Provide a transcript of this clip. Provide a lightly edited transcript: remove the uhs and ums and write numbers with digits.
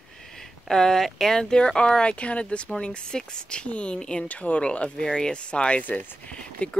And there are, I counted this morning, 16 in total of various sizes. The